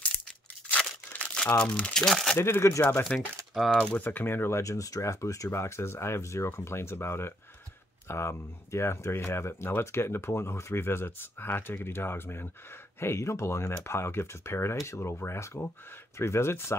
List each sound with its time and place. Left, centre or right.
0.7 s crumpling: centre
2.0 s speech: centre
2.3 s speech: left
3.1 s speech: centre
4.0 s speech: left